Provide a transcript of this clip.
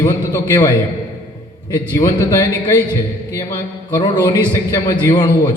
જીવંત તો કહેવાય એમ. એ જીવંતતા એની કઈ છે કે એમાં કરોડોની સંખ્યામાં જીવાણુઓ.